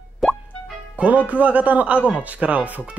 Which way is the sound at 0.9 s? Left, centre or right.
Right.